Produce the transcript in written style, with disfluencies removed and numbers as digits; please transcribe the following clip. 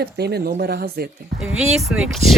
В темі номера газети. Вісник.